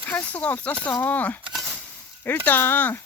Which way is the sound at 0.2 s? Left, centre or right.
Left.